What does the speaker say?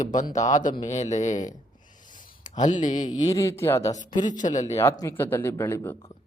ಬಂದಾದ ಮೇಲೆ ಅಲ್ಲಿ ಈ ರೀತಿಯಾದ ಸ್ಪಿರಿಚುವಲಲ್ಲಿ, ಆತ್ಮಿಕದಲ್ಲಿ ಬೆಳಿಬೇಕು.